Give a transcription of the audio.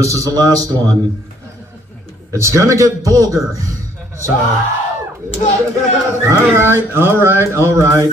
This is the last one. It's gonna get vulgar. So, all right, all right, all right.